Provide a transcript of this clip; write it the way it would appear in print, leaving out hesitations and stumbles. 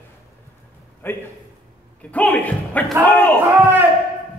はい。Kekomi. はい。